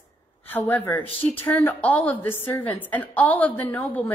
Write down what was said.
However, she turned all of the servants and all of the noblemen.